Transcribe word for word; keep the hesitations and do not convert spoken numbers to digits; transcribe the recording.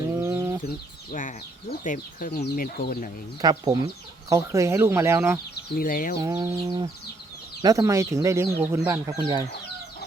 ถึงว่ารู้แต่เครื่องเมียนโกนหน่อย ครับผมเขาเคยให้ลูกมาแล้วเนาะ มีแล้ว อ๋อแล้วทำไมถึงได้เลี้ยงวัวพื้นบ้านครับคุณยาย